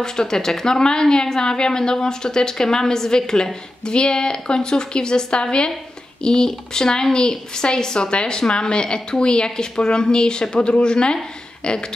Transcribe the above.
Szczoteczek. Normalnie jak zamawiamy nową szczoteczkę, mamy zwykle dwie końcówki w zestawie i przynajmniej w Seiso też mamy etui jakieś porządniejsze, podróżne,